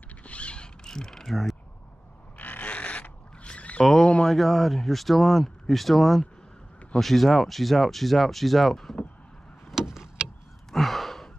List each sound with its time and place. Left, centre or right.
0.2 s mechanisms: left
0.8 s mechanisms: centre
2.3 s a sound: left
3.8 s a sound: centre
4.3 s speech: centre
9.8 s vehicle: centre
10.7 s sigh: centre